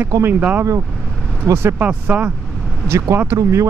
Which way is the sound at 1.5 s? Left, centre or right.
Right.